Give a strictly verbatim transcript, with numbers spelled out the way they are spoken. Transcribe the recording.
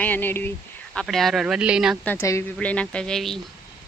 અહીંયા નેડવી આપણે હારવાર વડલી નાખતા જાવી, પીપળી નાખતા જાવી.